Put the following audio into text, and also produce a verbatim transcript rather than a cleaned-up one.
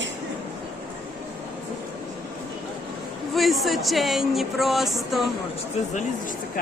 Височенні просто. Чи це залізо, чи це.